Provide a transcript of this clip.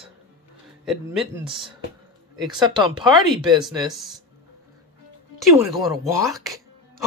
Admittance. Except on party business. Do you want to go on a walk?